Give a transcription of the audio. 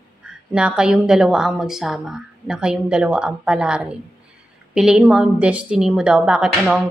Na kayong dalawa ang magsama, na kayong dalawa ang palarin. Piliin mo ang destiny mo daw. Bakit ano ang